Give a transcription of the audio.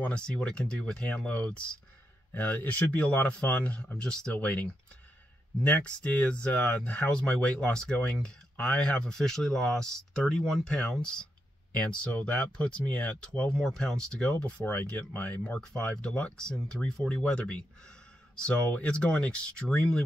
Want to see what it can do with handloads. It should be a lot of fun. I'm just still waiting. Next is, how's my weight loss going? I have officially lost 31 pounds, and so that puts me at 12 more pounds to go before I get my Mark V Deluxe and 340 Weatherby. So it's going extremely